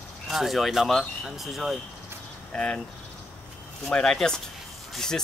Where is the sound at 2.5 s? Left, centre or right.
Centre.